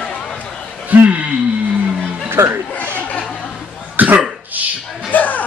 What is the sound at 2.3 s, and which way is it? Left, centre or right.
Music, right.